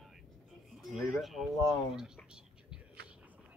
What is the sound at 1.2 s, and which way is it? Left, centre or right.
Speech, centre.